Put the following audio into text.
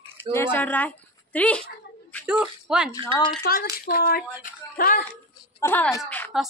चढ़ रहा है। 3 2 1 और फॉरवर्ड स्पॉट। और हाँ गाइस, थोड़ा।